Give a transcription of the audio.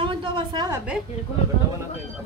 Estamos todas basadas, ¿ves?